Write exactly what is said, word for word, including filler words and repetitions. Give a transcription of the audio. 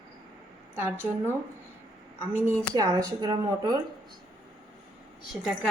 তার জন্য আমি নিয়েছি আড়াইশো গ্রাম মটর, সেটাকে।